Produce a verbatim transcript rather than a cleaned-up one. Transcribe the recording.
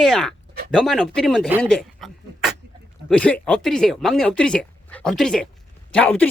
너만 엎드리면 되는데. 그치? 엎드리세요. 막내 엎드리세요. 엎드리세요. 자, 엎드리세요.